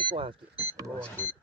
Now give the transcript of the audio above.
Kuaki.